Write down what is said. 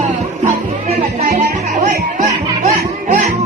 ขอบคุณด้วยปัจจัยแล้วนะคะเฮ้ยเฮ้ยเฮ้ยเฮ้ย